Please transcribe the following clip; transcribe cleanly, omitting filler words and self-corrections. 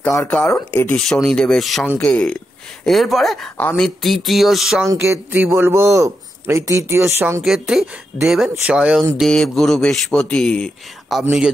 তার কারণ এটি শনিদেবের সংকেত। এরপরে আমি তৃতীয় সংকেতটি বলবো। এই তৃতীয় সংকেতটি দেবেন স্বয়ং দেবগুরু বৃহস্পতি। আপনি যদি